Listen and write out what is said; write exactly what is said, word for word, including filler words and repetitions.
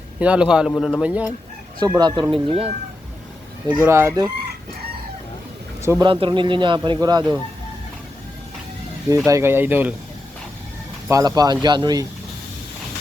Hinalo-halo mo na naman yan. Sobra tornilyo yan. Sigurado. Sobrang tornilyo niya, panigurado. Dito tayo kay Idol. Palapaan January.